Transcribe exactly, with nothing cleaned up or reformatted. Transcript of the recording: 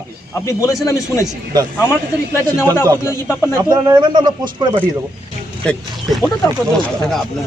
আপনি বলেছেন, আমি শুনেছি। ব্যাস। আমার কাছে রিপ্লাইটা নেওয়াটা আপনাদের এই ব্যাপার নাই তো। আপনারা নেবেন না, আমরা পোস্ট করে পাঠিয়ে দেবো। ঠিক। ওটা তো আপনাদের।